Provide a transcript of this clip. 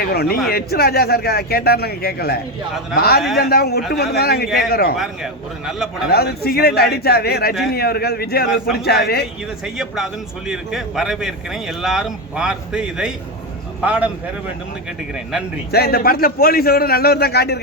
கேக்குறோம். நீங்க எச் ராஜா சார் கேட்டார், நாங்க கேட்கல. பாரதிய ஜனதா ஒட்டுமொத்தமா நாங்க கேட்கறோம். பாருங்க, ஒரு நல்ல படம். அதாவது சிகரெட் அடிச்சாவே ரஜினி அவர்கள், விஜய் அவர்கள் பிடிச்சாவே இதை செய்யப்படாதுன்னு சொல்லியிருக்கு. வரவேற்கிறேன். எல்லாரும் பார்த்து இதை பாடம் பெற வேண்டும்னு கேட்டுக்கிறேன். நன்றி. சார், இந்த படத்துல போலீஸோட நல்லவர் தான் காட்டியிருக்காங்க.